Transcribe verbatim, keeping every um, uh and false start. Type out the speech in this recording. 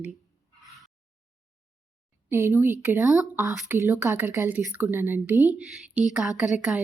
నేను ఇక్కడ half kilo కాకరకాయలు తీసుకున్నానండి. ఈ కాకరకాయ.